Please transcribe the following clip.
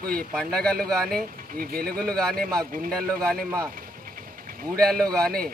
ఈ పండగలు కానీ, ఈ వెలుగులు కానీ మా గుండెల్లో కానీ మా గూడెల్లో కానీ.